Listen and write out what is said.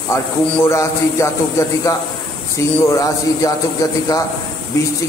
আর কুম্ভ রাশির জাতক জাতিকা, সিংহ রাশির জাতক জাতিকা, বৃশ্চিক।